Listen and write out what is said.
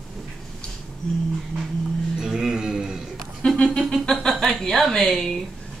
Yummy.